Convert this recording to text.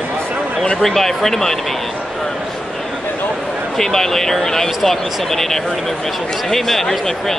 I want to bring by a friend of mine to meet you. Came by later, and I was talking with somebody, and I heard him over my shoulder say, "Hey, Matt, here's my friend."